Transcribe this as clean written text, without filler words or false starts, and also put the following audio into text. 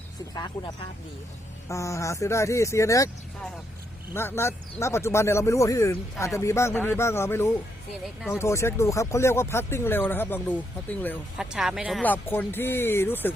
สินค้าคุณภาพดีครับ หาซื้อได้ที่ CNX ใช่ครับ ณปัจจุบันเนี่ยเราไม่รู้ว่าที่อื่นอาจจะมีบ้างไม่มีบ้างเราไม่รู้ CNX น่า ลองโทรเช็คดูครับเขาเรียกว่า putting rail นะครับ ลองดู putting rail พัดช้าไม่ได้ สำหรับคนที่รู้สึก